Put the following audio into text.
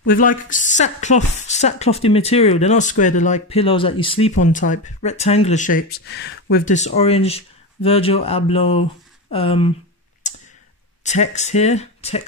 With like sackclothy material. They're not square, they're like pillows that you sleep on type, rectangular shapes, with this orange Virgil Abloh text here, text.